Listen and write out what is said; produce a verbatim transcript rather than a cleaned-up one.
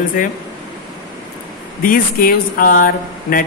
से। These caves are.